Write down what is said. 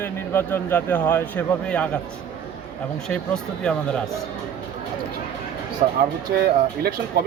নির্বাচন যাতে হয় সেভাবেই আগাচ্ছে এবং সেই প্রস্তুতি আমাদের আছে। আচ্ছা স্যার, আর হচ্ছে ইলেকশন।